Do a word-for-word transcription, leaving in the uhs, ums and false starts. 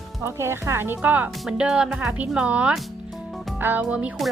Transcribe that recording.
โอเคค่ะ อันนี้ก็เหมือนเดิมนะคะ peat moss เอ่อ vermiculite.